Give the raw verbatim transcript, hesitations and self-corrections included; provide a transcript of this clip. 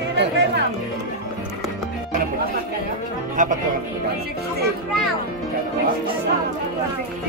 Ano po? Apat po kami. sixty.